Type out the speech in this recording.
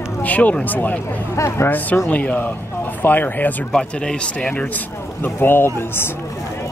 Children's light. Right. Certainly a fire hazard by today's standards. The bulb is